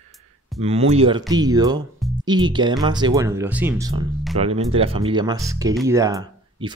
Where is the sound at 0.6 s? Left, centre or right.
Centre.